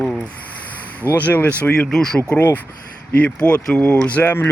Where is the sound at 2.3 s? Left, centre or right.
Left.